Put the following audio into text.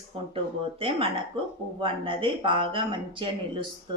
చేసుకుంటూ పోతే మనకు పువ్వు అన్నది బాగా మంచిగా నిలుస్తుంది.